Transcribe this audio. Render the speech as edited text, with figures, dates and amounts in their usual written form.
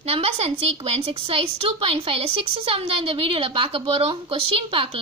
Numbers and sequence exercise 2.5ல 6th sum தான் இந்த வீடியோவில் பார்க்க போகிறோம். கொஸ்டின் பார்க்கலாம்.